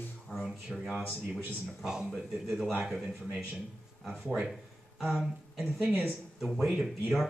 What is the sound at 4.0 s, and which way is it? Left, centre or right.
A man's voice, centre.